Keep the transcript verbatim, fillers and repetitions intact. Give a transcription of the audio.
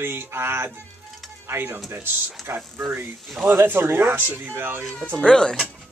Odd item that's got very, you know, Oh, that's a lure? curiosity value. That's a lure. Really?